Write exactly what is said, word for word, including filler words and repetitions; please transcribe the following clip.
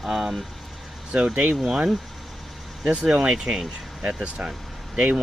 Um, so day one, this is the only change at this time. Day one.